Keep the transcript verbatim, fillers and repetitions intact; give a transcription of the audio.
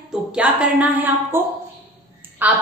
तो क्या करना है आपको?